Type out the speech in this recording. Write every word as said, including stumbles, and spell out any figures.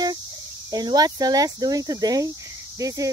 And what Celeste doing today? This is.